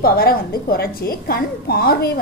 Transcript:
பவரை வந்து குறைச்சி கண் பார்வை.